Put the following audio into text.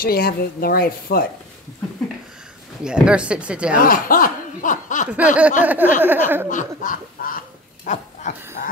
Sure you have the right foot. Yeah, better sit down.